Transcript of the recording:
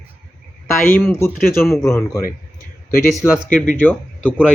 তাইম গোত্রে জন্মগ্রহণ করে। তো এটাই ছিল আজকের ভিডিও। তো।